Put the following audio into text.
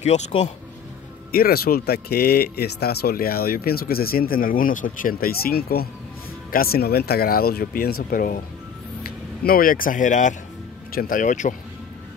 Kiosco y resulta que está soleado. Yo pienso que se sienten algunos 85, casi 90 grados, yo pienso, pero no voy a exagerar, 88.